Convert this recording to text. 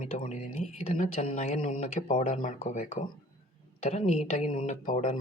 ತೊಗೊಂಡಿದ್ದೀನಿ. ಇದನ್ನು ಚೆನ್ನಾಗಿ ನುಣ್ಣಕ್ಕೆ ಪೌಡರ್ ಮಾಡ್ಕೋಬೇಕು. ಈ ಥರ ನೀಟಾಗಿ ನುಣ್ಣಗೆ ಪೌಡರ್.